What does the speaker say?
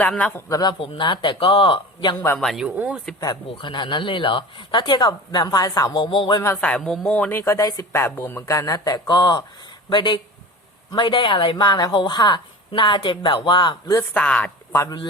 ซ้ำนะผมสำหรับผมนะ แต่ก็ยังแบบหวั่นอยู่อู้18บวกขนาดนั้นเลยเหรอ ถ้าเทียบกับแวมไพร์สาวโมโม่แวมไพร์สาวโมโม่นี่ก็ได้18บวกเหมือนกันนะ แต่ก็ไม่ได้อะไรมากนะ เพราะว่าน่าจะแบบว่าเลือดสาดความรุน